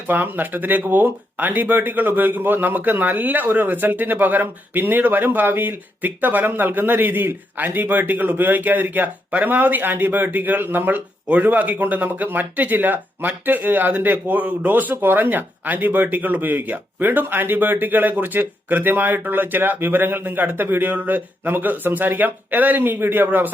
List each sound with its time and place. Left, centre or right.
0.1 s speech: right